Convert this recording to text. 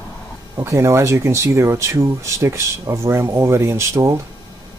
Okay, now as you can see, there are two sticks of RAM already installed.